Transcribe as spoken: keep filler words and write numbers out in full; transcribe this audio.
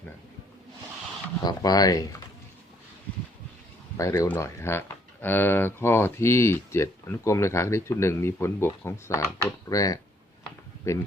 นะ ต่อไป ไปเร็วหน่อยฮะ ข้อที่ เจ็ด อนุกรมเรขาคณิตชุดหนึ่งมีผลบวกของ สาม พจน์แรก เป็น